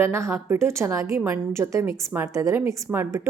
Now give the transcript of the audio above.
ಹಾಕ್ಬಿಟ್ಟು ಚೆನ್ನಾಗಿ ಮಣ್ಣು ಜೊತೆ ಮಿಕ್ಸ್ ಮಾಡ್ತಾ ಇದ್ದಾರೆ. ಮಿಕ್ಸ್ ಮಾಡಿಬಿಟ್ಟು.